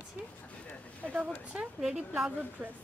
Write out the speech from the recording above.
এটা হচ্ছে ready palazzo dress.